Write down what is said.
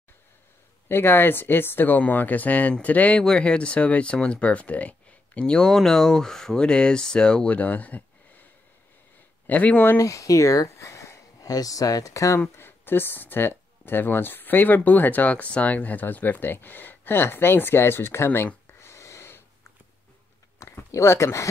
Hey guys, it's the Gold Marcus, and today we're here to celebrate someone's birthday. And you all know who it is, so we're done. Everyone here has decided to come to everyone's favorite blue hedgehog, Sonic the Hedgehog's birthday. Huh, thanks guys for coming. You're welcome.